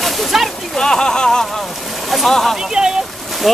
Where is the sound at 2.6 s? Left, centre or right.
Centre.